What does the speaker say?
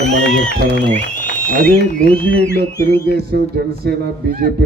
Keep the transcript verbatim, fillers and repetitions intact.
మనం చేస్తున్నాను. అదే నూజివీడులో తెలుగుదేశం, జనసేన, బీజేపీ.